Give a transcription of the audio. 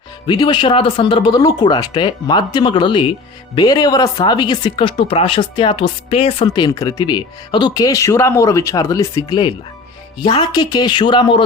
ವಿಧಿವಶರಾದ ಸಂದರ್ಭದಲ್ಲೂ ಕೂಡ ಅಷ್ಟೇ, ಮಾಧ್ಯಮಗಳಲ್ಲಿ ಬೇರೆಯವರ ಸಾವಿಗೆ ಸಿಕ್ಕಷ್ಟು ಪ್ರಾಶಸ್ತ್ಯ ಅಥವಾ ಸ್ಪೇಸ್ ಅಂತ ಏನು ಕರಿತೀವಿ, ಅದು ಕೆ ಶಿವರಾಮ್ ಅವರ ವಿಚಾರದಲ್ಲಿ ಸಿಗಲೇ ಇಲ್ಲ. ಯಾಕೆ ಕೆ ಶಿವರಾಮ್ ಅವರ